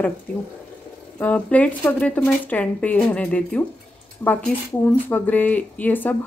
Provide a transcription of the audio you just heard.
रखती हूँ। प्लेट्स वगैरह तो मैं स्टैंड पे ही रहने देती हूँ, बाकी स्पून्स वगैरह ये सब।